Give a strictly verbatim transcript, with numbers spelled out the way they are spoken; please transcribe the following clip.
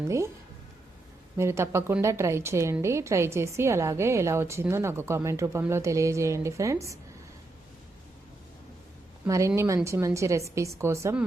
మీరు తప్పకుండా ట్రై చేయండి. ట్రై చేసి అలాగే ఎలా వచ్చిందో నాకు కామెంట్ రూపంలో తెలియజేయండి ఫ్రెండ్స్. మరిన్ని మంచి మంచి రెసిపీస్ కోసం.